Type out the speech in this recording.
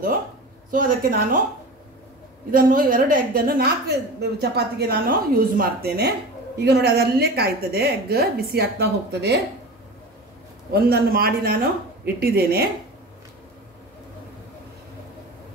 So ಅದಕ್ಕೆ ನಾನು ಇದನ್ನು 2 ಎಗ್ಗನ್ನು 4 ಚಪಾತಿಗೆ ನಾನು ಯೂಸ್ ಮಾಡ್ತೇನೆ. ಈಗ ನೋಡಿ ಅದಲ್ಲೇ ಕಾಯ್ತದೆ, ಎಗ್ ಬಿಸಿ ಆಗ್ತಾ ಹೋಗ್ತದೆ. ಒಂದನ್ನು ಮಾಡಿ ನಾನು ಇಟ್ಟಿದ್ದೇನೆ.